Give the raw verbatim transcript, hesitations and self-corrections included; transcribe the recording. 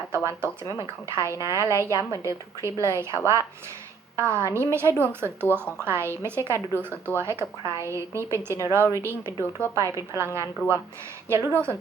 ตะวันตกจะไม่เหมือนของไทยนะ และย้ำเหมือนเดิมทุกคลิปเลยค่ะว่า อ่านี่ไม่ใช่ดวงส่วนตัวของใคร ไม่ใช่การดูดวงส่วนตัวให้กับใคร นี่เป็น general reading เป็นดวงทั่วไปเป็นพลังงานรวม อย่ารู้ดวงส่วน